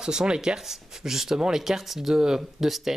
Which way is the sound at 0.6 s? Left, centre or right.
Centre.